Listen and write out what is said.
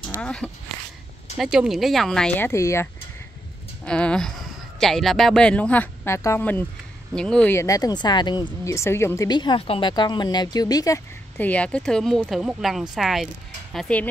Đó. Nói chung những cái dòng này á, thì chạy là bao bền luôn ha. Bà con mình những người đã từng xài, từng sử dụng thì biết ha, còn bà con mình nào chưa biết á, thì cứ thử mua thử một lần xài xem.